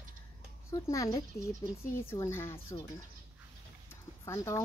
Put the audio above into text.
ชุดนั้นได้ตีเป็น 4050 ฝันต่อ